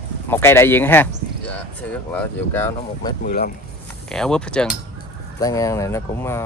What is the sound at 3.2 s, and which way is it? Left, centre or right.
Speech, left.